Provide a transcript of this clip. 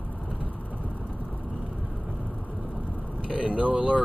Okay, no alert.